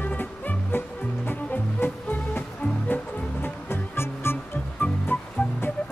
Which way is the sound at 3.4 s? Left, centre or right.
Left.